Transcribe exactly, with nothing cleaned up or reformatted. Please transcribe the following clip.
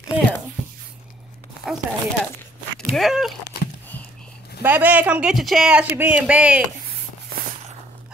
Ma'am. I'm sorry, y'all. Girl. Baby, come get your child. She being bad.